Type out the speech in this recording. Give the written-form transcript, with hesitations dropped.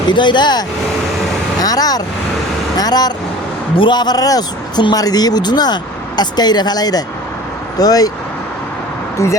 ইদে আঁরার বুড়া আফারে ফোন মারি দিয়ে, বুঝছস না? আজকে ইরে ফেলাই দে। তুই